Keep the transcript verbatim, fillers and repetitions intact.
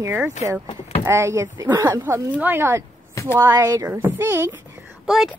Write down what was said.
Here, so uh, yes, I might not slide or sink, but.